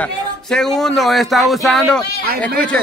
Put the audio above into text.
Segundo, está usando, escuche.